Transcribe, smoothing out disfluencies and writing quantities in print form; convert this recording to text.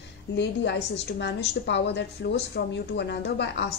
Lady Isis, to manage the power that flows from you to another by